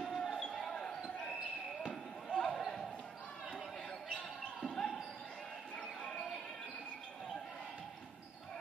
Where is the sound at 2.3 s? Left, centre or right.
Centre.